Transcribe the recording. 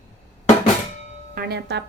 आणि आता.